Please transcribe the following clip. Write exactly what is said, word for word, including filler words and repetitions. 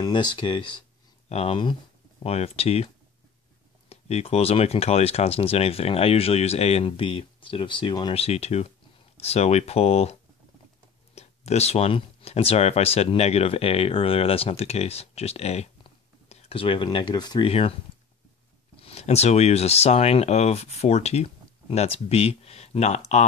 In this case, um, y of t equals, and we can call these constants anything. I usually use a and b instead of c one or c two. So we pull this one, and sorry if I said negative a earlier, that's not the case, just a, because we have a negative three here. And so we use a sine of four t, and that's b, not I.